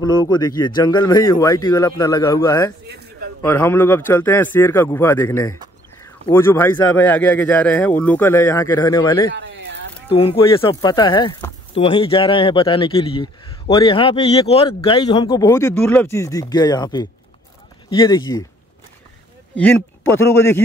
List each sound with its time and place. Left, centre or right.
0.0 s a man's voice: centre
9.3 s a sound: right
10.0 s speech: centre
19.5 s speech: centre